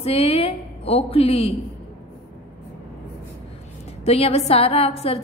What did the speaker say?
से ओखली। तो यहाँ पे सारा अક્ષर।